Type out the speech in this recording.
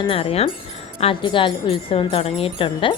അറിയാം ആറ്റുകാൽ ഉത്സവം തുടങ്ങിയിട്ടുണ്ട്.